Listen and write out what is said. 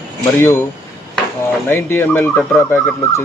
మరియు 90 ml tetra ప్యాకెట్లు వచ్చేసి.